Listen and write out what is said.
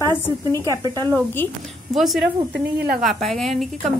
पास जितनी कैपिटल होगी वो सिर्फ उतनी ही लगा पाएगा, यानी कि।